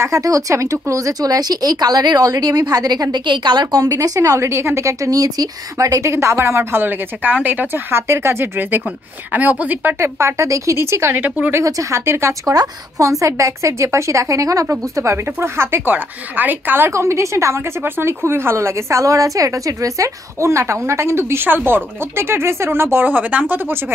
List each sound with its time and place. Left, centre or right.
0.0 s speech: right
9.9 s a woman's voice: right
11.1 s speech: right
11.5 s speech: right
15.3 s a woman's voice: right
16.9 s a woman's voice: right
23.0 s speech: right